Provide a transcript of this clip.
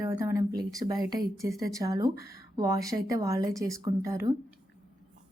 తర్వాత మనం ప్లేట్స్ బయట ఇచ్చేస్తే చాలు, వాష్ అయితే వాళ్ళే చేసుకుంటారు.